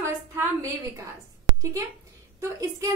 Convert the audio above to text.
अवस्था में विकास, ठीक है। तो इसके